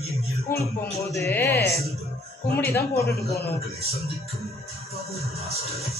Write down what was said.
ஸ்கூலுக்கு போகும்போது கும்மிடி தான் போட்டுட்டு போகணும். சந்திக்கும்.